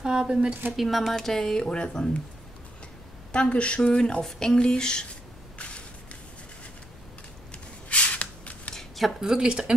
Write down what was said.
Farbe mit Happy Mama Day oder so ein Dankeschön auf Englisch. Ich habe wirklich